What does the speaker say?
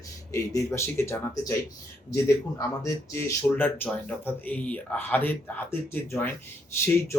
এই দেশবাসীকে জানাতে চাই যে দেখুন, আমাদের যে শোল্ডার জয়েন্ট, অর্থাৎ এই হাতের যে জয়েন্ট, সেই।